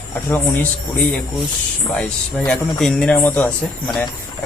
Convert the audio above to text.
18, 19, 20, 21, 22, ভাই এখনো 3 দিনের মতো আছে, মানে।